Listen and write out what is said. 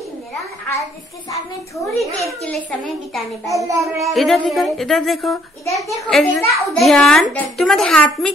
मेरा आज इसके साथ में थोड़ी देर के लिए समय बिताने वाली हूँ। इधर देखो, इधर देखो, इधर देखो बेटा, उधर ध्यान तुम्हारे हाथ में।